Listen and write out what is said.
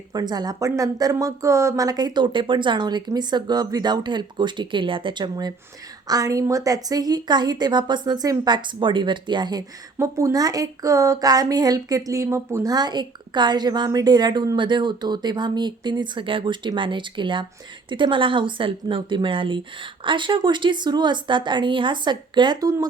पण झाला. पण नंतर मग मला काही तोटे पण जाणवले, की मी सगळं विदाऊट हेल्प गोष्टी केल्या त्याच्यामुळे आणि मग त्याचेही काही तेव्हापासूनचे इम्पॅक्ट्स बॉडीवरती आहेत. मग पुन्हा एक काळ मी हेल्प घेतली. मग पुन्हा एक काळ जेव्हा आम्ही डेहराडूनमध्ये होतो, तेव्हा मी एकटीनेच सगळ्या गोष्टी मॅनेज केल्या. तिथे मला हाऊस हेल्प नव्हती मिळाली. अशा गोष्टी सुरू असतात आणि ह्या सगळ्यातून मग.